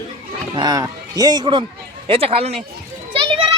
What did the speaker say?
हा, ये इकडून, याच्या खालून ये. चल इधर.